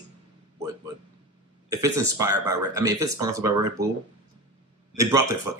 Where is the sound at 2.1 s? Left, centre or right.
Centre.